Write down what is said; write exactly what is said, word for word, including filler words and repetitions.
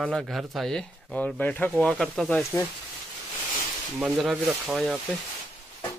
पुराना घर था ये और बैठक हुआ करता था। इसमें मंदिरा भी रखा हुआ है यहाँ पे।